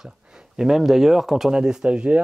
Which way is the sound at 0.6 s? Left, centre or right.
Centre.